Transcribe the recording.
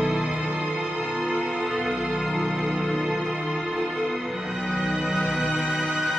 (no speech)